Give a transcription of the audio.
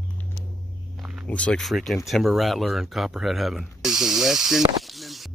Looks like freaking Timber Rattler and Copperhead Heaven. Is the Western.